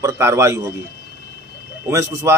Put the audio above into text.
पर कार्रवाई होगी। उमेश कुशवाहा।